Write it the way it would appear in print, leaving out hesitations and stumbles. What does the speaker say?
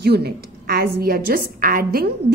unit, as we are just adding